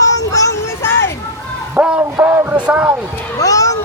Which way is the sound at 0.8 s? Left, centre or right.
Left.